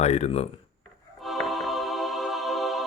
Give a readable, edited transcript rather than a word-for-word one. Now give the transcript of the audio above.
ആയിരുന്നു.